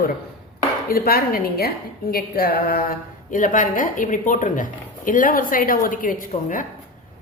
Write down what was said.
வரும். இது பாருங்கள், நீங்கள் இங்கே இதில் பாருங்கள், இப்படி போட்டுருங்க. இதெல்லாம் ஒரு சைடாக ஒதுக்கி வச்சுக்கோங்க.